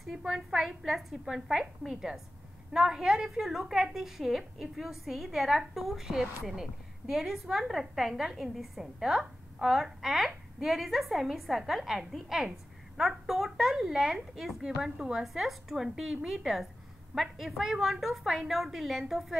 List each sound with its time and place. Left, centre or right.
0.1 s a woman's voice: centre